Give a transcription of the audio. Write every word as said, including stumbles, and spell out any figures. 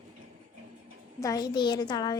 ഇതാ ഇത് ഈ ഒരു തള.